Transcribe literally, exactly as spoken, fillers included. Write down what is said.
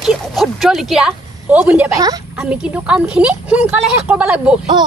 কি অভদ্ৰ লিকিৰা। অ বুন্দিয়া বাই, আমি কিন্তু কামখিনি সোনকালে শেষ কৰিব লাগিব।